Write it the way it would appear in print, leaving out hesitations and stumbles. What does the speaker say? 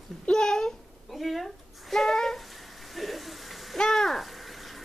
Yeah. Yeah. No. No.